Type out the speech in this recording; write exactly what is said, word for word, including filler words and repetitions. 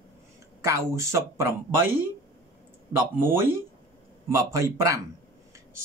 កៅសិបប្រាំបី ដប់មួយ ម្ភៃប្រាំ។